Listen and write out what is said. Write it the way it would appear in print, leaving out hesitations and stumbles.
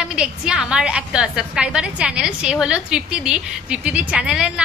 আমি দেখছি আমার এক সাবস্ক্রাইবারের চ্যানেল, সে হলো তৃপ্তিদি। তৃপ্তিদির চ্যানেলের নাম।